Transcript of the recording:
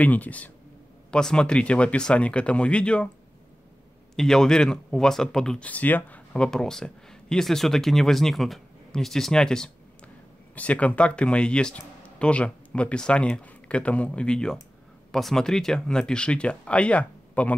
Ленитесь. Посмотрите в описании к этому видео, и я уверен, у вас отпадут все вопросы. Если все-таки не возникнут, не стесняйтесь, все контакты мои есть тоже в описании к этому видео. Посмотрите, напишите, а я помогу.